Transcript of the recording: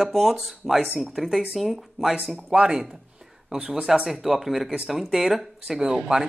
Pontos, mais 5, 35, mais 5, 40. Então, se você acertou a primeira questão inteira, você ganhou 40.